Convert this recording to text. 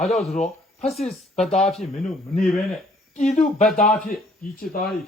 ဘာကြောင့်ဆိုတော့ဖက်ဆစ်ဘက်သားအဖြစ်မင်းတို့မနေဘဲနဲ့ပြည်သူဘက်သားအဖြစ်ပြည်ချစ်သားတွေ။